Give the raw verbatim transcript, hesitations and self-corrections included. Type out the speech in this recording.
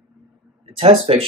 The test fixture.